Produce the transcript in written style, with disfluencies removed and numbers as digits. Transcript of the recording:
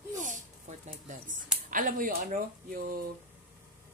No. Fortnite dance. Alam mo yung ano, yung